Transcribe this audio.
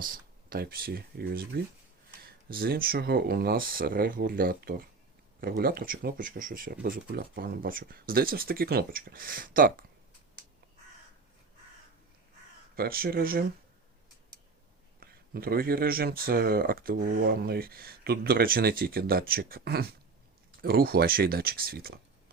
Type-C USB. З іншого у нас регулятор. Регулятор чи кнопочка, щось я без окуляр погано бачу. Здається, все-таки кнопочка. Так. Перший режим. Другий режим — це активований. Тут, до речі, не тільки датчик руху, а ще й датчик світла.